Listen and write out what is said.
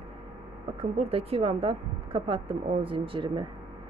Bakın buradaki yuvamdan kapattım 10 zincirimi.